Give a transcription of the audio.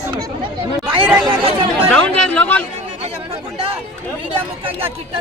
బహిరంగంగా చెప్పకుండా మీడియా ముఖంగా ట్విట్టర్.